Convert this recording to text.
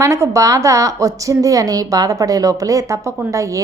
మనకు బాధ వచ్చింది అని బాధపడే లోపలే తప్పకుండా.